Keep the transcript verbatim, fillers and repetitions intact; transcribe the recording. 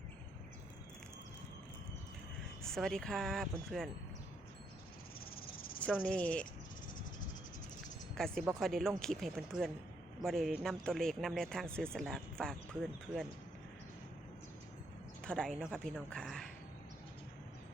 สวัสดีค่ะเพื่อนๆ ช่วงนี้ กสิบ่ค่อยได้ลงคลิปให้เพื่อนๆบ่ได้นำตัวเลขนำแนวทางซื้อสลากฝากเพื่อนๆ เท่าใดเนาะค่ะพี่น้องค่ะ